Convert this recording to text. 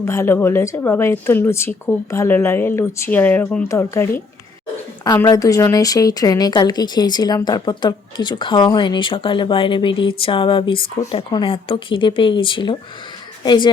ভালো বলেছে। বাবা এর তো লুচি খুব ভালো লাগে, লুচি আর এরকম তরকারি। আমরা দুজনে সেই ট্রেনে কালকে খেয়েছিলাম, তারপর তো আর কিছু খাওয়া হয়নি। সকালে বাইরে বেরিয়ে চা বা বিস্কুট, এখন এত খিদে পেয়ে গেছিলো। এই যে।